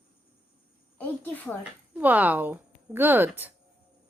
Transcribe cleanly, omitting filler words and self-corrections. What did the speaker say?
84. Wow, good.